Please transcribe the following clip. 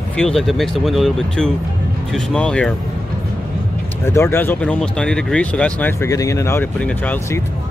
Feels like that makes the window a little bit too small here. The door does open almost 90 degrees, so that's nice for getting in and out and putting a child seat.